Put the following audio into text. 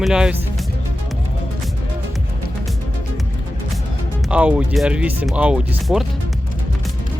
Помиляюсь. Audi R8, Audi Sport.